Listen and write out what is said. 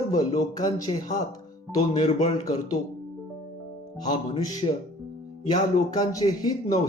लोकांचे हात तो निर्बळ करतो. हा मनुष्य या लोकांचे हित नव्हे.